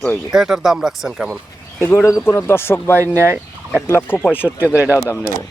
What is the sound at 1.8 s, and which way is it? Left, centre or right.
Speech, left.